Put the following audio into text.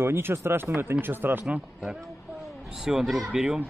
Ничего страшного, это ничего страшного. Так. Все, Андрюх, берем.